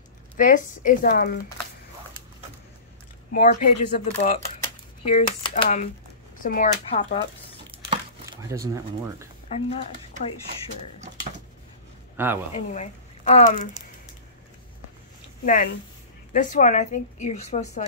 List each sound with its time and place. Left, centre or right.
0.4 s speech: left
3.3 s speech: left
7.9 s speech: centre
9.5 s speech: centre
12.2 s speech: centre
12.5 s speech: centre
15.4 s speech: left